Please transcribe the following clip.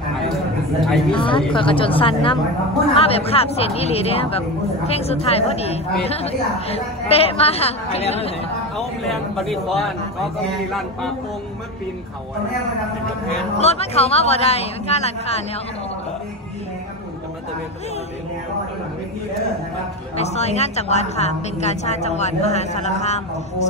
ข่อยก็จนสั่นนำ มาแบบคาบเส้นอีหลีเด้ แบบเพลงสุดท้ายพอดี เป๊ะมาก เอาแลนบัดนี้ขอเก้าอี้ร้านปลาโป่งมาปีนเขาอะ รถมันเข้ามาบ่ได้ มันคาร้านค้าแล้ว ไปซอยงานจังหวัดค่ะ เป็นกาชาดจังหวัดมหาสารคาม